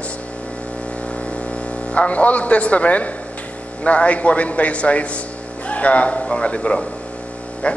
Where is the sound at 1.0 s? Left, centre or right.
Left.